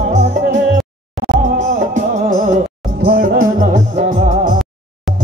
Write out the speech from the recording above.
म्हणून चला.